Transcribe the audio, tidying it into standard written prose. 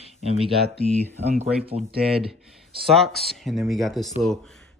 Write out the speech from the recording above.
And we got the Ungrateful Dead socks. And then we got this little